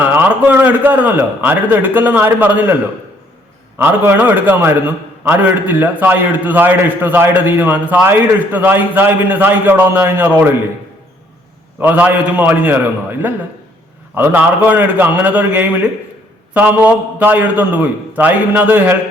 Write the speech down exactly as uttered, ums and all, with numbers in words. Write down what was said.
ആർക്കും വേണോ എടുക്കാമായിരുന്നല്ലോ. ആരുടെ എടുക്കല്ലെന്ന് ആരും പറഞ്ഞില്ലല്ലോ. ആർക്ക് വേണോ എടുക്കാമായിരുന്നു, ആരും എടുത്തില്ല. സായി എടുത്തു. സായിയുടെ ഇഷ്ടം, സായിയുടെ തീരുമാനം, സായിയുടെ ഇഷ്ടം. സായി സായി പിന്നെ സായിക്ക് അവിടെ വന്നു കഴിഞ്ഞാൽ റോളില്ലേ? സായി ചുമ്മാ വലിഞ്ഞു കയറി വന്നതാ? ഇല്ലല്ലോ. അതുകൊണ്ട് ആർക്ക് വേണോ എടുക്കാം. അങ്ങനത്തെ ഒരു ഗെയിമിൽ സംഭവം സായി എടുത്തോണ്ട് പോയി. സായിക്ക് പിന്നെ അത് ഹെൽത്ത്.